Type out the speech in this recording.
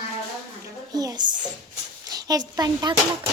Yes, ह्याच्यात पण टाकलं का?